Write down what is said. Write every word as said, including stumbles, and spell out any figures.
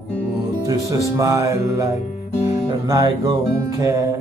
This is my life and I don't care.